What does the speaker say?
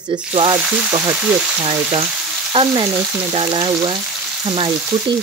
स्वाद भी बहुत ही अच्छा आएगा। अब मैंने इसमें डाला हुआ हमारी कुटी।